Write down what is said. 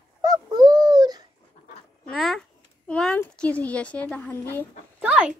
So good. Na, iman cute hoi ase tahan bi. Toi.